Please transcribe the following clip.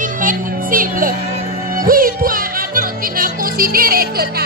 Inadmissible. Oui, toi, Adam, qui n'as considéré que ta